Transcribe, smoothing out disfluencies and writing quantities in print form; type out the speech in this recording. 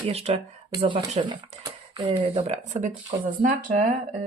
Jeszcze zobaczymy. Dobra, sobie tylko zaznaczę.